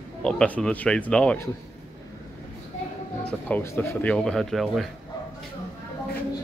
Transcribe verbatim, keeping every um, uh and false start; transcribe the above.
A lot better than the trains now, actually. There's a poster for the overhead railway.